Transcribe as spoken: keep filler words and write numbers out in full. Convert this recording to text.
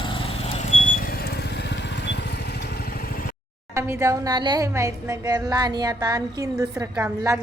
आम्ही जाऊन आले आहे हिमायतनगरला आणि आता आणखीन दुसरं काम लागलं.